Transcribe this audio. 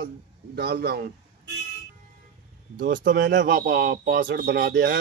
डाल रहा हूँ। दोस्तों मैंने पासवर्ड बना दिया है।